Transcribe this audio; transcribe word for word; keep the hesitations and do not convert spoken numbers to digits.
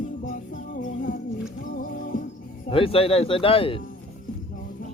เฮ้ยใส่ได้ใส่ได้